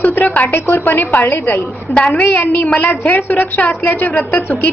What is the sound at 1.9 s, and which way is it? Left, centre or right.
Speech, left.